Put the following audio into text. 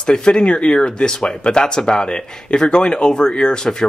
They fit in your ear this way, but that's about it. If you're going over ear, so if you're